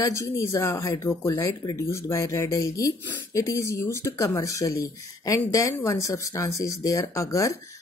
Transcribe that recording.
Carrageen is a hydrocolloid produced by red algae. It is used commercially. And then one substance is there, agar.